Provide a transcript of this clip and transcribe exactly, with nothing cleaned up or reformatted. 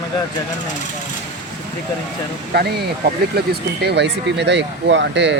జగన్ని చిత్రీకరించారు. కానీ పబ్లిక్లో చూసుకుంటే వైసీపీ మీద ఎక్కువ అంటే.